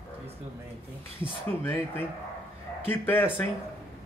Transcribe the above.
Que instrumento, hein? Que instrumento, hein? Que peça, hein?